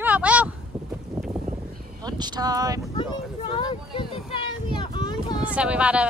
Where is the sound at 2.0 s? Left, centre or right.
Centre.